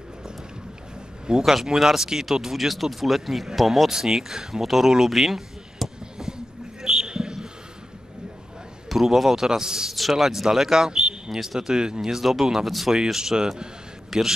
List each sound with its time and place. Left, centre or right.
1.4 s speech: centre
3.9 s speech: centre
6.1 s a sound: right
7.1 s basketball bounce: right
8.8 s a man's voice: centre
9.5 s speech: right
9.9 s speech: centre
11.7 s speech: right
12.0 s speech: centre
14.1 s a man's voice: centre